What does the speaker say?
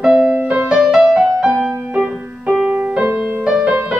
(no speech)